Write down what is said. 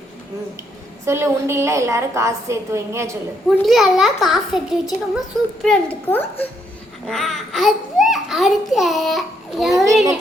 சொல்லு, உண்டியல்ல எல்லாரும் காசு சேர்த்து வைங்க சொல்லு. உண்டியெல்லாம் காசு சேர்த்து வச்சு ரொம்ப சூப்பராக இருந்துக்கும். அது அடுத்து. உங்களுக்கு என்ன?